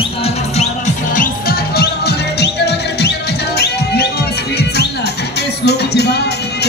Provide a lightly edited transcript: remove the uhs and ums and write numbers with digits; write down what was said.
ଟିକେ ସ୍ଲୋ ଯିବା।